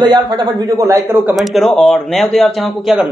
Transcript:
तो यार फटाफट वीडियो को लाइक करो, कमेंट करो और नए हो तो यार चैनल को क्या करना।